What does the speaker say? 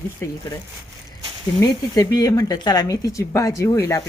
दिसतंय इकडं. ते मेथीचं बी आहे, म्हटलं चला मेथीची भाजी होईल आपली.